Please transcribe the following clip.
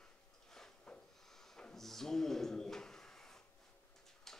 So.